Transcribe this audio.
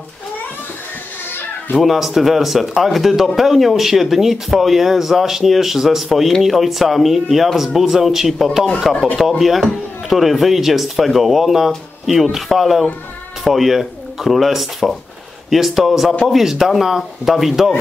12 werset. A gdy dopełnią się dni twoje, zaśniesz ze swoimi ojcami, ja wzbudzę ci potomka po tobie, który wyjdzie z twego łona i utrwalę twoje królestwo. Jest to zapowiedź dana Dawidowi.